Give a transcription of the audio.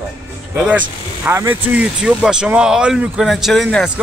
داداش همه تو یوتیوب با شما حال می‌کنن، چرا این دستگاه؟